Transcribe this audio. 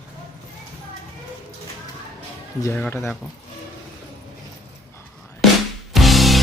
জায়গাটা দেখো।